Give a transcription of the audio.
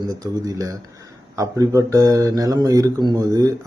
இந்த தொகுதியில். அப்படிப்பட்ட நிலைமை இருக்கும்போது.